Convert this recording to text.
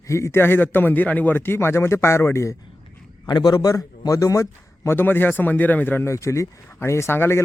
ही इथे आहे दत्त मंदिर आणि वरती माझ्या मते पायरवाडी आहे आणि बरोबर मधोमध मधोमध हे असं मंदिर आहे मित्रांनो ॲक्च्युली. आणि सांगायला गेलं.